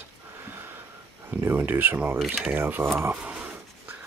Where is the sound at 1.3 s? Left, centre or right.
Right.